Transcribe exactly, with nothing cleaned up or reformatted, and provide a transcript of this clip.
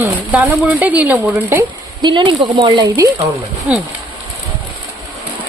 దానిలో మూడు ఉంటాయి, దీనిలో మూడు ఉంటాయి. దీనిలో ఇంకొక మోడల్ ఇది. అవును మేడం. ఉమ్.